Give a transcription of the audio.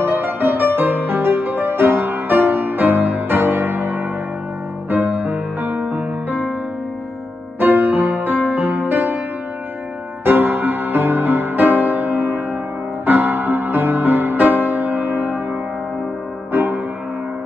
(no speech)